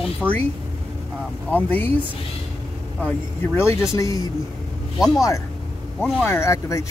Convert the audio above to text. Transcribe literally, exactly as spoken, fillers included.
Free. Um, on these, uh, you really just need one wire. One wire activates.